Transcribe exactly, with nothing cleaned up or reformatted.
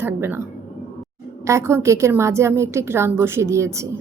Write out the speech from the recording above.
থাকবে না। এখন কেকের মাঝে আমি একটি ক্রাউন বসিয়ে দিয়েছি।